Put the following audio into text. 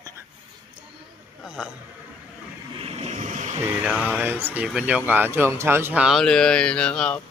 นี่นะสีบรรยากาศช่วงเช้าๆเลยนะครับ